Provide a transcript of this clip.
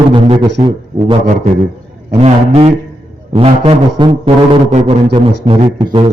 धंदे कसे उभा करता येतील आणि अगदी लाखापासून करोडो रुपयापर्यंतच्या मशिनरी तिथं.